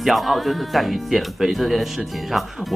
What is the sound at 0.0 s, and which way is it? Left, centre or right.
Speech, centre.